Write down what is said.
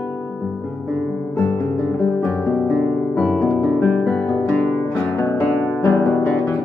(no speech)